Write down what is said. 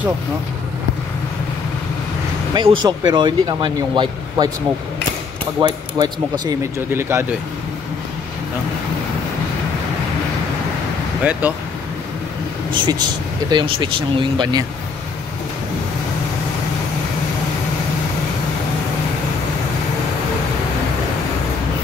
Usok, no? May usok pero hindi naman yung white smoke. Pag white smoke kasi medyo delikado eh. No? Ito, switch. Ito yung switch ng wing van niya.